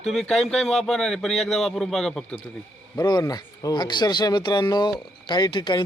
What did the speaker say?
तुम्ही कायम कायम वापरणार आहे, पण एकदा वापरून बघा फक्त तुम्ही. बरोबर ना? हो. अक्षरशः मित्रांनो, काही ठिकाणी.